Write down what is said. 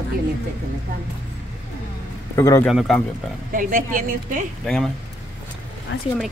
Tiene usted que me cambie. Yo creo que ando cambio, espérame. Tal vez tiene usted. Véngame. Ah, sí, hombre.